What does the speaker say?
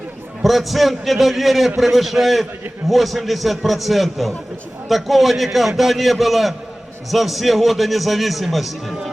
Процент недоверия превышает 80%. Такого никогда не было за все годы независимости.